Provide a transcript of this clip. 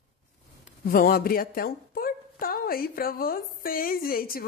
Vão abrir até um portal aí pra vocês, gente.